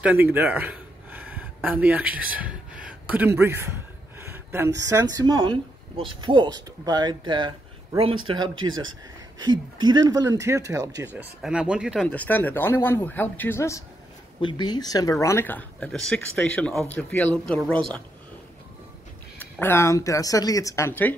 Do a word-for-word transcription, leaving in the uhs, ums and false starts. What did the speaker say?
Standing there, and he actually couldn't breathe. Then Saint Simon was forced by the Romans to help Jesus. He didn't volunteer to help Jesus. And I want you to understand that the only one who helped Jesus will be Saint Veronica at the sixth station of the Via Dolorosa. And uh, sadly, it's empty.